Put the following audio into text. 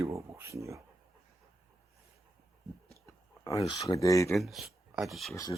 복순이요. 아저씨가 내일은 아저씨가 쓸.